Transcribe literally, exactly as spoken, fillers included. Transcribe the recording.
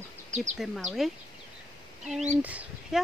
keep them away. And yeah.